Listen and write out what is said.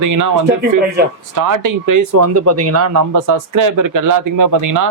பாத்தீங்கன்னா வந்து Starting price ah? Starting price வந்து பாத்தீங்கன்னா நம்ம சப்ஸ்கிரைபருக்கு எல்லாத்துக்குமே பாத்தீங்கன்னா.